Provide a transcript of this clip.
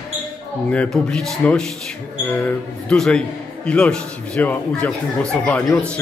Publiczność w dużej ilości wzięła udział w tym głosowaniu.